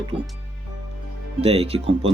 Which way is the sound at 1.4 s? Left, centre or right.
Centre.